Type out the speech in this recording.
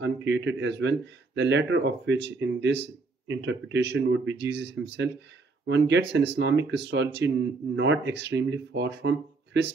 Uncreated as well, the latter of which in this interpretation would be Jesus himself. One gets an Islamic Christology not extremely far from Christian.